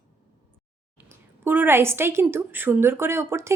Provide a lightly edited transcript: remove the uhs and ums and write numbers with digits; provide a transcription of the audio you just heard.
পুরো রাইসটাই কিন্তু সুন্দর করে ওপর থেকে।